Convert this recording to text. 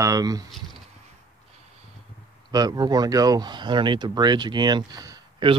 But we're going to go underneath the bridge again. It was